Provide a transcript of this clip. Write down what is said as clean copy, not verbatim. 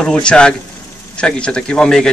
Bonyolultság, segítsetek ki, van még egy.